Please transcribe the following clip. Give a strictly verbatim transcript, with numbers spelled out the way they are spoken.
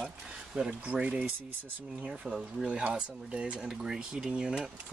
We got a great A C system in here for those really hot summer days and a great heating unit.